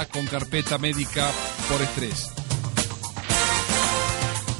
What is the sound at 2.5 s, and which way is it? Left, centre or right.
Music, centre.